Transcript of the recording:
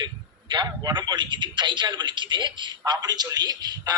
உடம்பு வலிக்குது, கை கால் வலிக்குது அப்படின்னு சொல்லி.